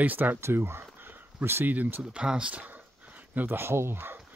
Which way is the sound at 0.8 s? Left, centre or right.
Right.